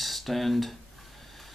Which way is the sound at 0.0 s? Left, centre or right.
Centre.